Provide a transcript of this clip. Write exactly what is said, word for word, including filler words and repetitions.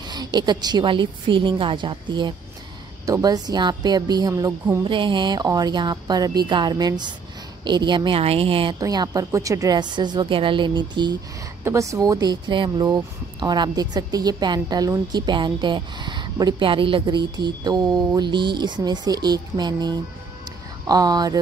एक अच्छी वाली फीलिंग आ जाती है। तो बस यहाँ पे अभी हम लोग घूम रहे हैं और यहाँ पर अभी गारमेंट्स एरिया में आए हैं, तो यहाँ पर कुछ ड्रेसेस वगैरह लेनी थी, तो बस वो देख रहे हैं हम लोग। और आप देख सकते हैं ये पैंटालून की पैंट है, बड़ी प्यारी लग रही थी, तो ली इसमें से एक मैंने। और।